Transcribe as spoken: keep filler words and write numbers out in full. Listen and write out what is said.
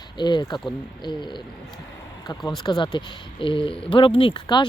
Е, як он, е, як вам сказати, е, виробник каже.